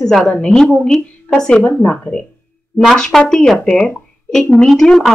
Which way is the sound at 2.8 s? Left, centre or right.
Centre.